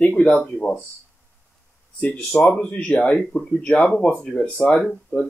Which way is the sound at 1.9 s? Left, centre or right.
Left.